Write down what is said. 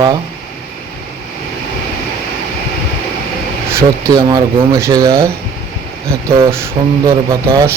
সত্যি আমার ঘুম এসে যায়, এত সুন্দর বাতাস।